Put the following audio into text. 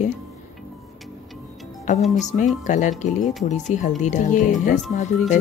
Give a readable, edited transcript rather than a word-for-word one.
अब हम इसमें कलर के लिए थोड़ी सी हल्दी डाल रहे हैं। रस माधुरी।